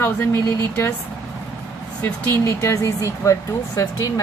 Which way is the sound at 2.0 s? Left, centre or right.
Left.